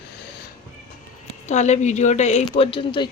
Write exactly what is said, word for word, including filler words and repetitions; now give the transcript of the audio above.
তাহলে ভিডিওটা এই পর্যন্তই।